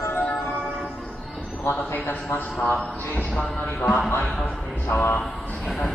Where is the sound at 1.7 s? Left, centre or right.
Left.